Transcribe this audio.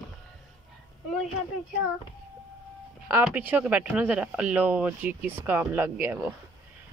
मुझे पीछे। आप पीछे होके बैठो ना जरा। लो जी, किस काम लग गया वो।